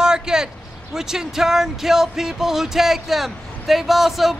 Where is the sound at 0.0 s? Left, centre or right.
Centre.